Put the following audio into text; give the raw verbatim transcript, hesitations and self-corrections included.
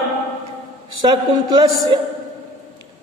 शकुन्तलस्य।